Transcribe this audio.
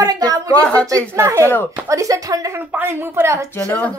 क्या है इसका? चलो। और इसे ठंडा ठंडा पानी मुंह पर। चलो।